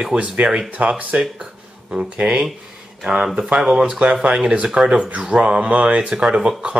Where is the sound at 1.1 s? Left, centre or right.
Centre.